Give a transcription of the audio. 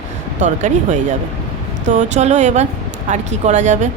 তরকারি হয়ে যাবে। তো চলো এবার আর কি করা যাবে।